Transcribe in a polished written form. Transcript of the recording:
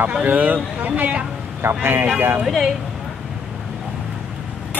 Cọc trước. Cọc 200. Đi.